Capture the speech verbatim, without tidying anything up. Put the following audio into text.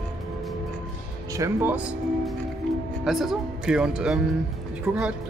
Chambos? Heißt der so? Okay, und ähm, ich gucke halt.